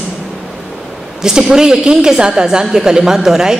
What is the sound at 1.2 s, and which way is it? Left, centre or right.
A woman's voice, centre.